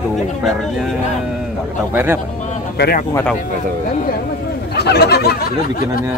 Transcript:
Tuh pernya nggak tahu pernya apa? Pernya aku nggak tahu. Nggak tahu ya. Ini bikinannya.